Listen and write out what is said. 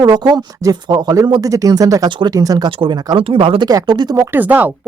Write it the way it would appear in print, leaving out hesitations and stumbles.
রকম যে হলের মধ্যে যে টেনশনটা কাজ করে, টেনশন কাজ করবে না, কারণ তুমি 12টা থেকে 1টা অবধি তো মক টেস্ট দাও।